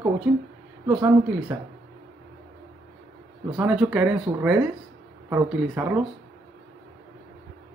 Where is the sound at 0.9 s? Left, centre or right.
Centre.